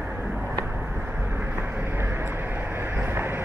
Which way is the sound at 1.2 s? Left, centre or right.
Right.